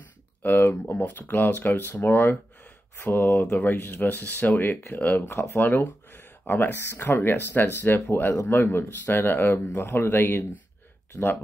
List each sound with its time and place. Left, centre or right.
0.4 s speech: left